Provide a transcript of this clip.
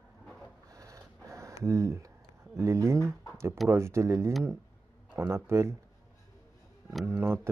les lignes. Et pour ajouter les lignes, on appelle notre.